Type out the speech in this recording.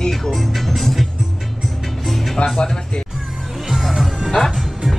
Iku. Kelakuannya mesti. Hah?